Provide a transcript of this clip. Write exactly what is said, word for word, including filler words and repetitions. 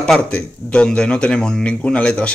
La parte donde no tenemos ninguna letra.